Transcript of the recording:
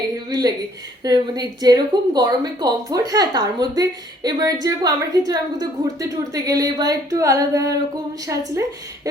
Heavy লাগে, মানে যেরকম গরমে কমফোর্ট, হ্যাঁ তার মধ্যে এবার যেরকম আমার ক্ষেত্রে আমি কোথাও ঘুরতে টুরতে গেলে বা একটু আলাদা রকম সাজলে।